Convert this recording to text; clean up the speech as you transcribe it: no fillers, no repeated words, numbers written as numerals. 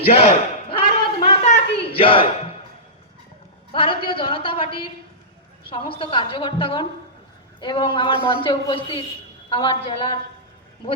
জয়। ভারত মাতা কি জয়। ভারতীয় জনতা পার্টির সমস্ত কার্যকর্তাগণ এবং আমার মঞ্চে উপস্থিত আমার জেলার।